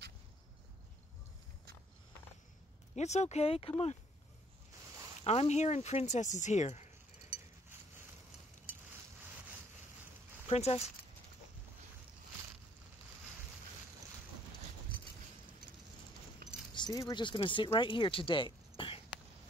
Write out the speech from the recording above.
It's okay, come on. I'm here and Princess is here. Princess? See, we're just going to sit right here today.